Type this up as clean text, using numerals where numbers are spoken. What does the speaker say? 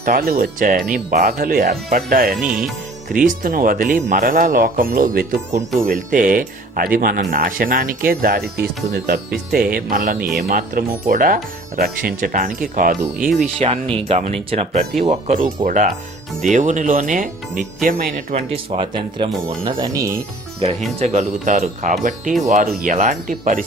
కష్టాలు వచ్చాయని, బాధలు ఏర్పడ్డాయని క్రీస్తును వదిలి మరలా లోకంలో వెతుక్కుంటూ వెళ్తే అది మన నాశనానికే దారితీస్తుంది తప్పిస్తే మనల్ని ఏమాత్రము కూడా రక్షించటానికి కాదు. ఈ విషయాన్ని గమనించిన ప్రతి ఒక్కరూ కూడా దేవునిలోనే నిత్యమైనటువంటి స్వాతంత్ర్యము ఉన్నదని గ్రహించగలుగుతారు. కాబట్టి వారు ఎలాంటి